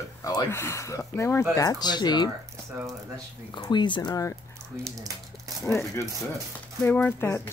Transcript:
I like cheap stuff. They weren't that cheap. So that should be good. Cuisinart. Cuisinart. Well, that's a good set. They weren't that.